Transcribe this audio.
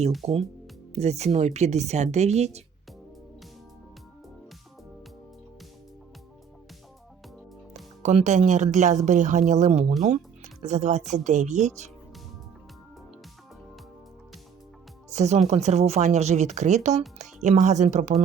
За ціною 59. Контейнер для зберігання лимону за 29. Сезон консервування вже відкрито, і магазин пропонує.